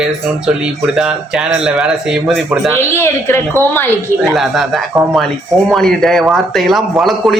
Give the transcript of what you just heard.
பேசணும்னு சொல்லி இப்படிதான் சேனல்ல வேலை செய்யும் போது இப்படிதான். வெளியே இருக்கிற கோமாளிக்கு இல்ல. இல்ல, அதான் கோமாளி கோமாளி வார்த்தையெல்லாம் வழக்கொழி.